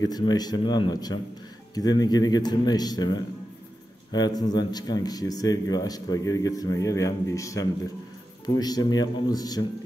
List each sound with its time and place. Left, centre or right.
0.0 s speech: centre